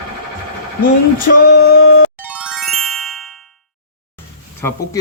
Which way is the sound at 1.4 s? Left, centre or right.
Left.